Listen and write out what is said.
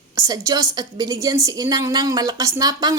Sa Diyos at binigyan si Inang ng malakas na.